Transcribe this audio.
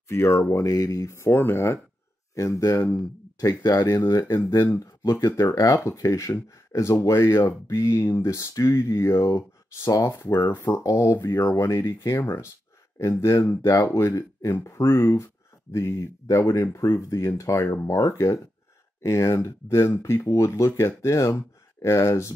VR180 format, and then take that in and then look at their application as a way of being the studio software for all VR180 cameras. And then that would improve the entire market, and then people would look at them as